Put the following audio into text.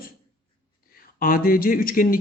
ADC üçgenin.